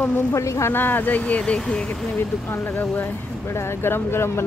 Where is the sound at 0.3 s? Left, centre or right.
Left.